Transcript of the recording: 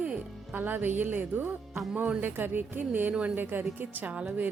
అలా వెయ్యలేదు. అమ్మ వండే కర్రీకి నేను వండే కర్రీకి చాలా.